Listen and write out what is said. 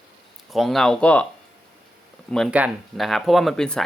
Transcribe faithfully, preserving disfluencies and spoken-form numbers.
ของเงาก็ เหมือนกันนะครับ เพราะว่ามันเป็นสาย